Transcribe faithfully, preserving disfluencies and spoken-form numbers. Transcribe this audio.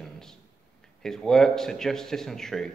His works are justice and truth.